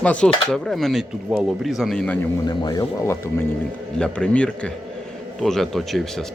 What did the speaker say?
Насос це временний, тут вал обрізаний, на ньому немає вала, то мені він для примірки. Теж точився з.